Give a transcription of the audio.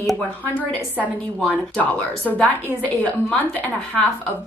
$171. So that is a month and a half of